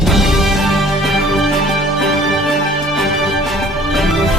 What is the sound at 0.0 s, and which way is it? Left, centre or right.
Music, centre.